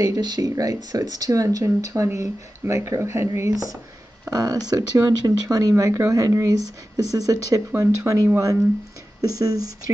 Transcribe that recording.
Data sheet, right? So it's 220 microhenries. So 220 microhenries. This is a tip 121. This is